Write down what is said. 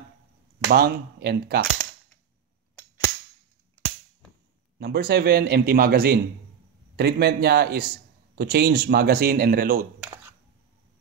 Bang and cock. Number 7, empty magazine. Treatment niya is to change magazine and reload.